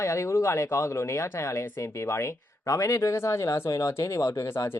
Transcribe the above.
ရာသီဥတုကလည်းကောင်းသလိုနေရထိုင်ရလည်းအဆင်ပြေပါတယ်။ရာမဲနဲ့တွဲကစားချင်လားဆိုရင်တော့ကျင်းတွေပေါက်တွဲကစားချင်။